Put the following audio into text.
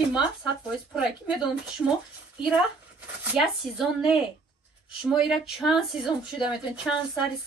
Ма 100% пурра ки медонам, ки шумо ира як сезон не, шумо ира чанд сезон пӯшида метавонед, чанд сари.